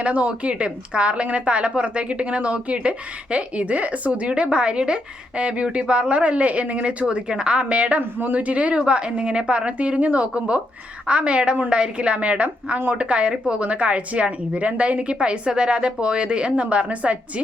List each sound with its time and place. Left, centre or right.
0.0 s a woman's voice: right
7.6 s a woman's voice: right